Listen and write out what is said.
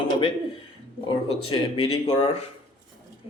হবে ওর হচ্ছে ব্রিডিং করার।